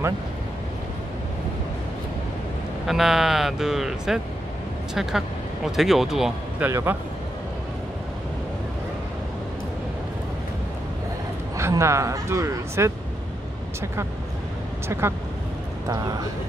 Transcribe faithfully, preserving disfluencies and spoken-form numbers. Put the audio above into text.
하나, 둘, 셋. 찰칵. 어, 되게 어두워. 기다려봐. 하나, 둘, 셋. 찰칵, 찰칵. 다.